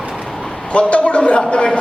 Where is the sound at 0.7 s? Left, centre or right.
Left.